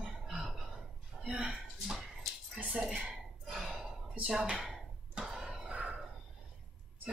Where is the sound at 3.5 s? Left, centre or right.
Centre.